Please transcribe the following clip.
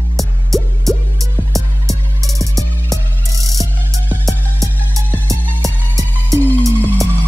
(no speech)